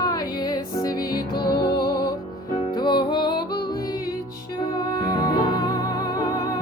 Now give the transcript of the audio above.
Світло твого обличчя.